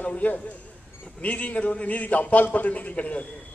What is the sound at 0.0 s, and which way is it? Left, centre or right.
A man's voice, left.